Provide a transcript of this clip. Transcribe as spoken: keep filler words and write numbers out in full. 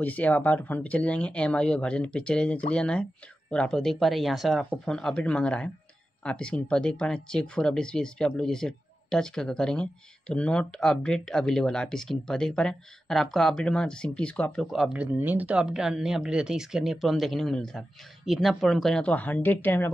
जैसे आप about phone पे चले जाएंगे, M I you version पे चले चले जाना है और आप लोग देख पा रहे हैं यहाँ से आपको फ़ोन अपडेट मांग रहा है। आप स्क्रीन पर देख पा रहे हैं check for update, इस पर आप लोग जैसे टच करेंगे तो not update available, आप स्क्रीन पर देख पा रहे हैं। और आपका अपडेट मांगा तो सिंपली इसको आप लोग को अपडेट नहीं तो अपडेट नहीं अपडेट देते हैं, इसके अंदर प्रॉब्लम देखने को मिलता है। इतना प्रॉब्लम करेंगे तो हंड्रेड टाइम।